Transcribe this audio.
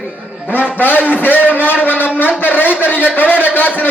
ಭೂತಾಯಿ ಸೇವೆ ಮಾಡುವ ನಮ್ಮಂತ ರೈತರಿಗೆ ಕವಡೆ ಕಾಸಿನ.